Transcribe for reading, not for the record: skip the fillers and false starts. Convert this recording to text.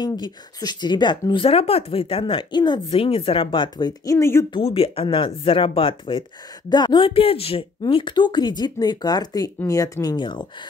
Деньги. Слушайте, ребят, ну зарабатывает она, и на Дзене зарабатывает, и на Ютубе она зарабатывает. Да, но опять же, никто кредитные карты не отменял.